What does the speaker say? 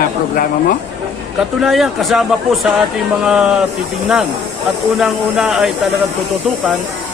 Programa mo? Katunayan, kasama po sa ating mga titingnan at unang-una ay talagang tututukan.